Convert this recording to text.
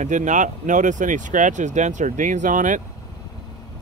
I did not notice any scratches, dents, or dings on it.